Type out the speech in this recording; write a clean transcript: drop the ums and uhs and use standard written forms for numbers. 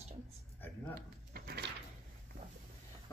Questions? I do not.